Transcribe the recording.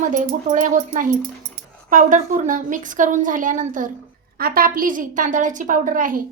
गुटोळ्या होत नाहीत. पावडर पूर्ण मिक्स करून झाल्यानंतर आता आपली जी तांदळाची पावडर आहे.